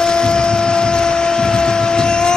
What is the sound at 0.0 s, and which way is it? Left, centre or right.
Vehicle, left.